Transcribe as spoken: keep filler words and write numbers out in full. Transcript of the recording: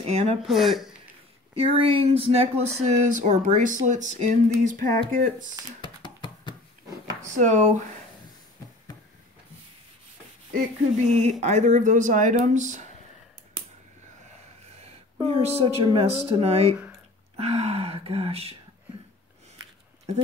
Anna put earrings, necklaces, or bracelets in these packets. So it could be either of those items. We are such a mess tonight. Ah, gosh. I think